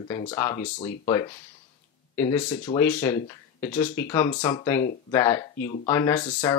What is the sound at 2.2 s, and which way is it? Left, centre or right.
Speech, centre.